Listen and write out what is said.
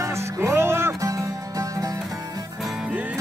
Школа.